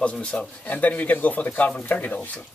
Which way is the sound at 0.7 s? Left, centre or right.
Left.